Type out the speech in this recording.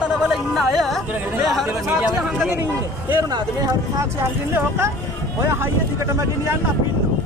වල ඉන්න අය මේ හෘද සාක්ෂිය හංගගෙන ඉන්නේ. තේරුණාද? මේ හෘද සාක්ෂිය හංගින්නේ ඕක ඔය හයිය දිගටම ගෙනියන්න අපි ඉන්නවා.